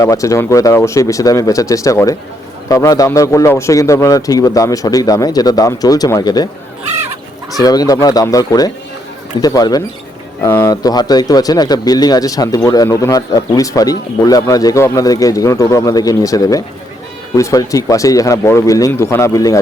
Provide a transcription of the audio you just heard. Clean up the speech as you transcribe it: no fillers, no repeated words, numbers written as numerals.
বাচ্চা যখন করে তারা অবশ্যই বেশি দামে বেচার চেষ্টা করে। তো আপনারা দাম দর করলে অবশ্যই কিন্তু আপনারা ঠিক দামে, সঠিক দামে, যেটা দাম চলছে মার্কেটে সেভাবে কিন্তু আপনারা দাম দর করে নিতে পারবেন। তো হাটটা দেখতে পাচ্ছেন একটা বিল্ডিং আছে শান্তিপুর নতুন হাট পুলিশ ফাঁড়ি বললে আপনারা যে কেউ আপনাদেরকে, যে কোনো টোটো আপনাদেরকে নিয়ে এসে দেবে। পুলিশ ফাঁড়ির ঠিক পাশেই এখানে বড় বিল্ডিং, দুখানা বিল্ডিং আছে।